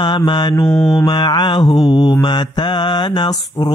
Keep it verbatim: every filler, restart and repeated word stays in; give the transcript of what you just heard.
آمنوا معه متى نصر.